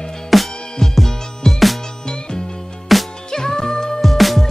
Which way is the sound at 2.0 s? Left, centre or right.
Left.